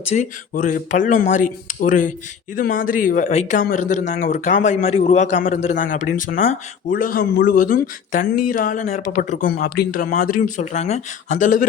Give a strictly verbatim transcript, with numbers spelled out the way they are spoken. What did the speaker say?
வச்சு ஒரு பள்ளம் மாதிரி ஒரு இது மாதிரி வைக்காமல் இருந்திருந்தாங்க, ஒரு கால்வாய் மாதிரி உருவாக்காமல் இருந்திருந்தாங்க அப்படின்னு சொன்னால் உலகம் முழுவதும் தண்ணீரால் நிரப்பப்பட்டிருக்கும் அப்படின்ற மாதிரியும் சொல்கிறாங்க. அந்தளவிற்கு.